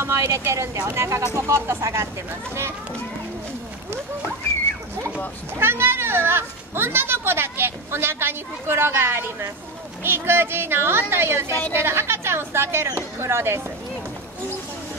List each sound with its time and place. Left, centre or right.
0.0 s speech: right
5.6 s speech: right